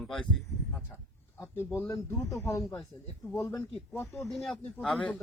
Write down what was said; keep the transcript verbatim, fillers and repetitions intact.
পাইছি। আচ্ছা, আপনি বললেন দ্রুত ফলন পাইছেন, একটু বলবেন কি কত দিনে আপনি প্রথম আমি তুলতে?